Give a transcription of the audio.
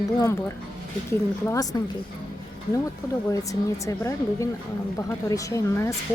Бомбер, який він класненький. Ну от подобається мені цей бренд, бо він багато речей не.